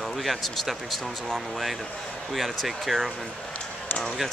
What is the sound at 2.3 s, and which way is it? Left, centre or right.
Speech, centre.